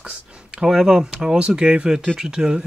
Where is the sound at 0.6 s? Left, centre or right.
Centre.